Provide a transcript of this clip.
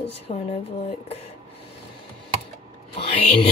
It's kind of like mine.